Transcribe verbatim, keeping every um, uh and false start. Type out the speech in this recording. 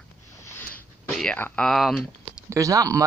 But yeah, um, there's not much.